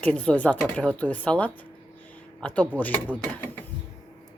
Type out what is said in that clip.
Кінзою завтра приготую салат, а то борщ буде.